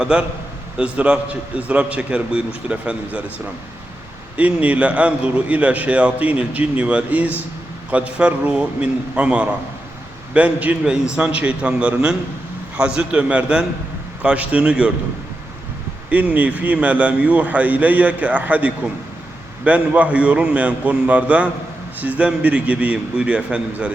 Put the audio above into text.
Kadar ızdırap çeker buyurmuştur Efendimiz Aleyhisselam. İnni le enzuru ila şeyatinil cinni vel ins kad ferru min Umar'a. Ben cin ve insan şeytanlarının Hazreti Ömer'den kaçtığını gördüm. İnni fîme lem yuha ileyye ke ahadikum. Ben vahyolunmayan konularda sizden biri gibiyim buyuruyor Efendimiz Aleyhisselam.